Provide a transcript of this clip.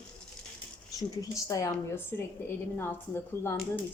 Çünkü hiç dayanmıyor. Sürekli elimin altında kullandığım için.